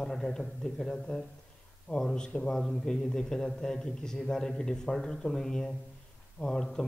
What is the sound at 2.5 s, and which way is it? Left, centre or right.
A man's voice, centre.